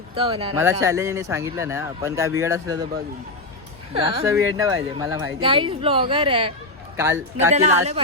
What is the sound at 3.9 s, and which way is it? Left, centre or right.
Speech, centre.